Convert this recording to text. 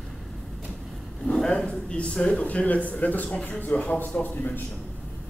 And he said, okay, let us compute the Hausdorff dimension.